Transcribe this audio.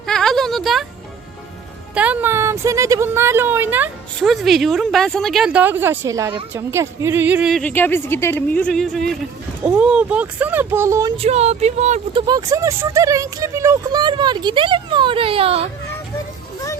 Ha, al onu da. Tamam, sen hadi bunlarla oyna. Söz veriyorum ben sana, gel daha güzel şeyler yapacağım. Gel yürü yürü yürü, gel biz gidelim, yürü yürü yürü. Oo, baksana baloncu abi var burada. Baksana şurada renkli bloklar var. Gidelim mi oraya?